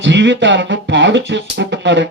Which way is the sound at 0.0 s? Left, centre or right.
Right.